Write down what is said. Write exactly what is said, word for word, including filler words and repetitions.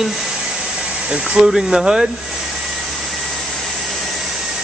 Including the hood.